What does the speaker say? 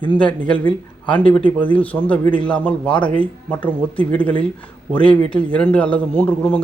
இந்த நிகழ்வில் ஆண்டிபட்டி பகுதியில் சொந்த வீடு இல்லாமல் வாடகை மற்றும் ஒத்தி வீடுகளில் ஒரே வீட்டில் 2 அல்லது 3 குடும்பங்கள்.